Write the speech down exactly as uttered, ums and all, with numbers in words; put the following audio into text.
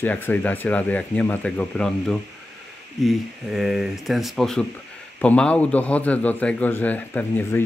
Jak sobie dać radę, jak nie ma tego prądu. I w ten sposób pomału dochodzę do tego, że pewnie wyjdzie.